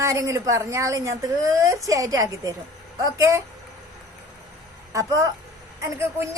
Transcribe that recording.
ആരെങ്കിലും പറഞ്ഞാൽ ഞാൻ തീർച്ചയായിട്ടും ആക്കി തരും. ഓക്കെ, അപ്പോൾ എനിക്ക് കുഞ്ഞ.